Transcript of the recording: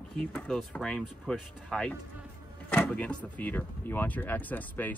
Keep those frames pushed tight up against the feeder. You want your excess space.